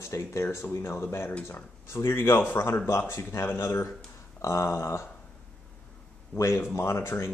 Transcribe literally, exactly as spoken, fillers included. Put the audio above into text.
State there, so we know the batteries aren't. So here you go. For a hundred bucks, you can have another uh, way of monitoring.